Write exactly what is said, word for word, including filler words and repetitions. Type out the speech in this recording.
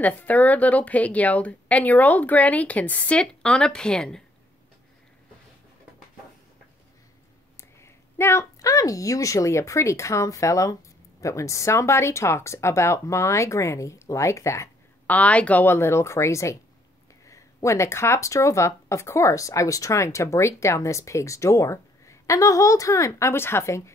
The third little pig yelled, "And your old granny can sit on a pin." Now, I'm usually a pretty calm fellow, but when somebody talks about my granny like that, I go a little crazy. When the cops drove up, of course, I was trying to break down this pig's door, and the whole time I was huffing.